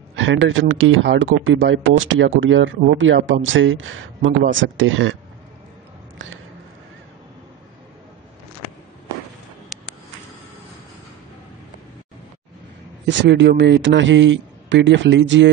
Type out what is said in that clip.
Hand written की hard copy by post या courier, वो भी आप हमसे मंगवा सकते हैं। इस वीडियो में इतना ही। PDF लीजिए।